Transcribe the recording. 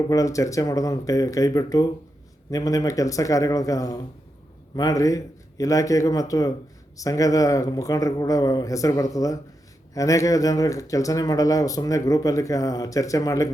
ಗ್ರೂಪ್ಗಳಲ್ಲಿ ಚರ್ಚೆ ಮಾಡೋದನ್ನು ಕೈ ಕೈ ಬಿಟ್ಟು ನಿಮ್ಮ ನಿಮ್ಮ ಕೆಲಸ ಕಾರ್ಯಗಳು ಮಾಡಿರಿ. ಇಲಾಖೆಗೂ ಮತ್ತು ಸಂಘದ ಮುಖಂಡರು ಕೂಡ ಹೆಸರು ಬರ್ತದೆ. ಅನೇಕ ಜನರು ಕೆಲಸನೇ ಮಾಡಲ್ಲ, ಸುಮ್ಮನೆ ಗ್ರೂಪಲ್ಲಿ ಚರ್ಚೆ ಮಾಡ್ಲಿಕ್ಕೆ.